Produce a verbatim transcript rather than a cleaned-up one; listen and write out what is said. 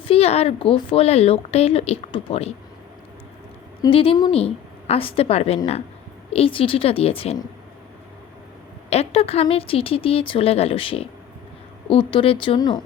আর গোফওয়ালা লোকটা এলো একটু পরে। দিদিমণি আসতে পারবেন না, এই চিঠিটা দিয়েছেন। একটা খামের চিঠি দিয়ে চলে গেল সে। উত্তরের জন্য।